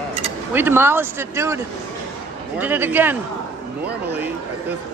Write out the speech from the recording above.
We demolished it, dude. We did it again. Normally, at this